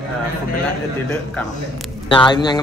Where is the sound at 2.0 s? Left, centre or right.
Centre.